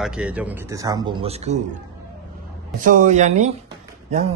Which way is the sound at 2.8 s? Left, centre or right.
Centre.